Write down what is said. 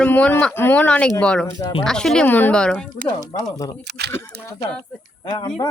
মন অনেক বড়, আসলে মন বড়।